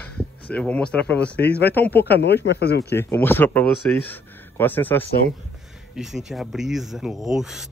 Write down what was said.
Eu vou mostrar pra vocês. Vai estar um pouco à noite, mas fazer o quê? Vou mostrar pra vocês com a sensação de sentir a brisa no rosto.